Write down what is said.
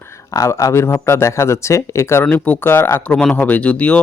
আবির্ভাবটা দেখা যাচ্ছে। এ কারণে পোকার আক্রমণ হবে। যদিও।